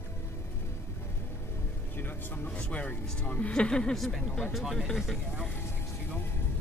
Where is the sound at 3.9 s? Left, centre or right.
Centre.